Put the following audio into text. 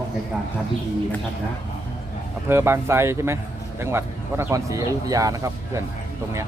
ในการทำพิธีนะครับนะ อำเภอบางไทรใช่ไหมจังหวัดพระนครศรีอยุธยานะครับ เพื่อนตรงเนี้ย